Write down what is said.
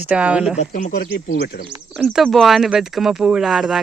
అవును. బతుకమ్మ కొరకి పువ్వు పెట్టడం. ఎంత బాగుంది బతుకమ్మ పువ్వు ఆడదాకా.